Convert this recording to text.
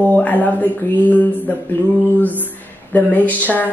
I love the greens, the blues, the mixture.